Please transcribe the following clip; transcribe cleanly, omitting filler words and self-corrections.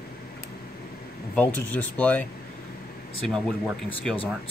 Voltage display. See, my woodworking skills aren't